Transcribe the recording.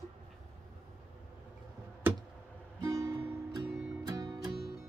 (no speech)